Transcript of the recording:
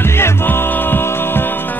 Liemo.